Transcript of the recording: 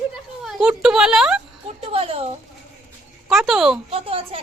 কুট্টু বলো। কুট্টু বলো। কত? কত আছে?